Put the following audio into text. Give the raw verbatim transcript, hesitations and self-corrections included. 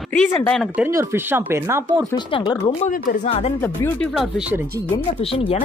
ரீசெண்டாக எனக்கு தெரிஞ்ச ஒரு ஃபிஷ் ஷாப் பேர் நான் அப்போ ஒரு ஃபிஷ் டேங்க்ல ரொம்பவே பெருசாக அதே நேரத்தில் பியூட்டிஃபுல்லாக ஒரு ஃபிஷ் இருந்துச்சு. என்ன ஃபிஷ்னு எனக்கு.